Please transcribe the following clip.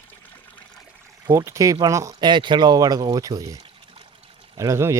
ફૂટથી પણ એ છેલ્લો વડકો ઓછો છે. એટલે શું છે?